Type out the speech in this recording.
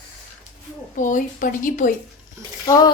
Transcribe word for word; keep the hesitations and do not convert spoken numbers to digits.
പോയി, പടുങ്ങിപ്പോയി. ഓ.